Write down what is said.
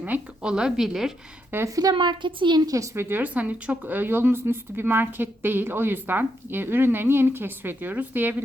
Olabilir. File Market'i yeni keşfediyoruz. Hani çok yolumuzun üstü bir market değil. O yüzden ürünlerini yeni keşfediyoruz diyebilirim.